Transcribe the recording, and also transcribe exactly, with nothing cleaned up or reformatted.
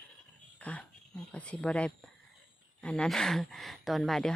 ค่ะมันก็สิบ่ได้ อันนั้น ตอนบ่ายเดี๋ยว